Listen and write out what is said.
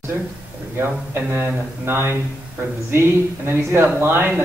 There we go. And then 9 for the Z. And then you see that line?